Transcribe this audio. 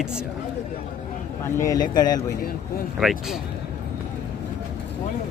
పనులు కడియాలు పోయినాయి. రైట్.